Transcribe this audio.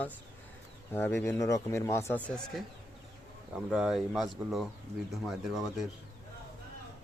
বিভিন্ন রকমের মাছ আছে আজকে। আমরা এই মাছগুলো বৃদ্ধ মায়েদের বাবাদের।